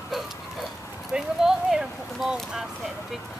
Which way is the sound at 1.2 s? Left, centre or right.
Centre.